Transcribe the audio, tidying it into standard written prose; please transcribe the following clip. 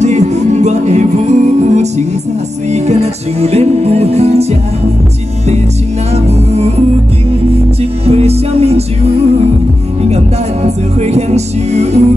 我的舞步清早水敢若像莲雾，这一块青仔雾景，一杯啥物酒，应该咱做伙享受。